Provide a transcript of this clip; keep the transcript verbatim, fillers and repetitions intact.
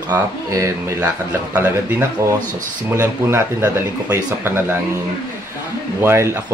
Up and may lakad lang talaga din ako. So sisimulan po natin, dadalhin ko kayo sa panalangin while ako.